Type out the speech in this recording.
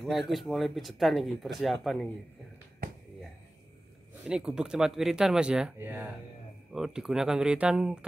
Wah, iki mulai pijetan iki, persiapan iki. Iya. Ini gubuk tempat wiritan, Mas, ya? Iya. Oh, digunakan wiritan.